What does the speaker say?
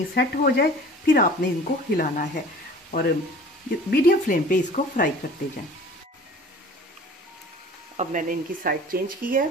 Set हो जाए फिर आपने इनको हिलाना है और मीडियम फ्लेम पे इसको फ्राई करते जाएं। अब मैंने इनकी साइड चेंज की है।